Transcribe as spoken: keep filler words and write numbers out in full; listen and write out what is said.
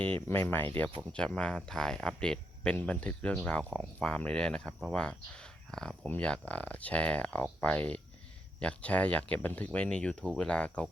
ใหม่ๆ เดี๋ยวผมจะมาถ่ายอัปเดตเป็นบันทึกเรื่องราวของฟาร์มเลยๆนะครับ เพราะว่า ผมอยากแชร์ออกไป อยากแชร์อยากเก็บบันทึกไว้ใน YouTube เวลาเ